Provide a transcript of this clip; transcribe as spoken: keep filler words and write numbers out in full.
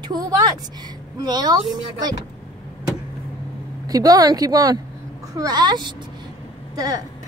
Toolbox, nails, like. Keep going, keep going. Crushed the.